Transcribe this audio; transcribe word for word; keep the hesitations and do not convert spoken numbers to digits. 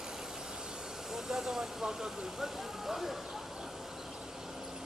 Her zamanki Balkan. Hadi. Hadi.